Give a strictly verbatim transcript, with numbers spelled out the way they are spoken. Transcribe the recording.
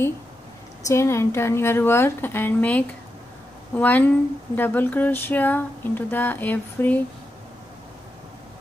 Chain and turn your work and make one double crochet into the every.